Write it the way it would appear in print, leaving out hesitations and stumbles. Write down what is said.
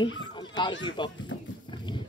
I'm proud of you both.